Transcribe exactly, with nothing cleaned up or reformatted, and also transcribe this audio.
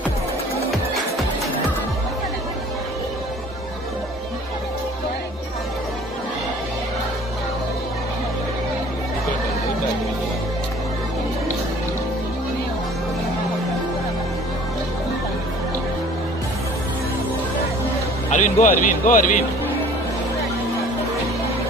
Arvind, go Arvind, go Arvind.